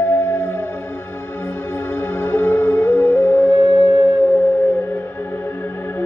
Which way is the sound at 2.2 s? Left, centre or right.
Left.